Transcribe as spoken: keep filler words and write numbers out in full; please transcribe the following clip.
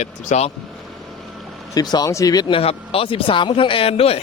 สิบสอง สิบสองชีวิตนะครับ อ๋อสิบสามทั้งแอนด้วย